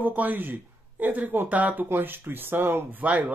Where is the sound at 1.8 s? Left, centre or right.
Right.